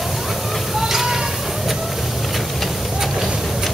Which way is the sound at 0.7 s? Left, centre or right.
Centre.